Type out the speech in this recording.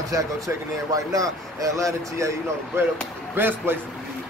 Jacko checking in right now. Atlanta, GA, you know, the best place to be.